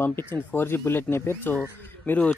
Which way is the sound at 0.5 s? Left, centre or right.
Left.